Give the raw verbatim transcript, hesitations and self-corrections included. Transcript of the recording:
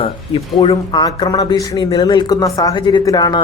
ഇപ്പോഴും ആക്രമണ ഭീഷണി നിലനിൽക്കുന്ന സാഹചര്യത്തിലാണ്.